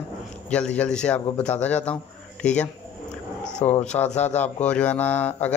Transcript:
जल्दी जल्दी से आपको बताता जाता हूँ, ठीक है। तो साथ साथ आपको जो है ना अगर।